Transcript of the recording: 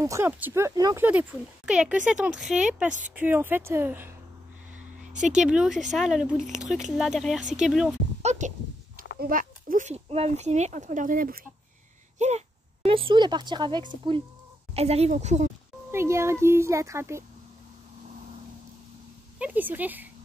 Montrer un petit peu l'enclos des poules. Il n'y a que cette entrée parce que en fait c'est Keblo, c'est ça, là le bout du truc là derrière, c'est Keblo. Ok, on va me filmer en train de leur donner à bouffer. Viens là. Je me saoule de partir avec ces poules. Elles arrivent en courant. Regardez, je l'ai attrapée. Un petit sourire.